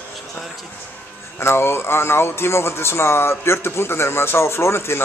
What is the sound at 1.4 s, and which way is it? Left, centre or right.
Speech, left.